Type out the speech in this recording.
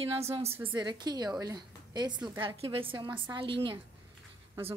E nós vamos fazer aqui, olha, esse lugar aqui vai ser uma salinha. Nós vamos